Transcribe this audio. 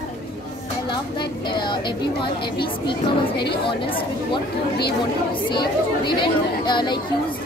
I love that every speaker was very honest with what they wanted to say. They didn't use